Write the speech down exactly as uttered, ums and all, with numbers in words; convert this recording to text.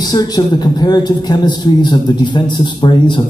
Research of the comparative chemistries of the defensive sprays of